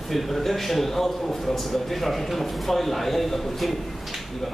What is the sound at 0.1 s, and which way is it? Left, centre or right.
A man's voice, centre.